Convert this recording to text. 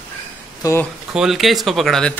तो खोल के इसको पकड़ा देता।